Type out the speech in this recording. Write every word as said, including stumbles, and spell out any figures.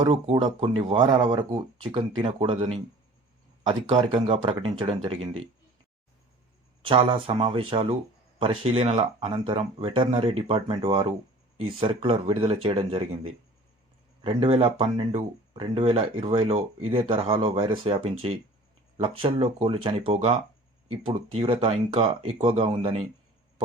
ఎవరూ కూడా కొన్ని వారాల వరకు చికెన్ తినకూడదని అధికారికంగా ప్రకటించడం జరిగింది. చాలా సమావేశాలు, పరిశీలనల అనంతరం వెటర్నరీ డిపార్ట్మెంట్ వారు ఈ సర్క్యులర్ విడుదల చేయడం జరిగింది. రెండు వేల పన్నెండు రెండు వేల ఇరవైలో ఇదే తరహాలో వైరస్ వ్యాపించి లక్షల్లో కోళ్లు చనిపోగా, ఇప్పుడు తీవ్రత ఇంకా ఎక్కువగా ఉందని.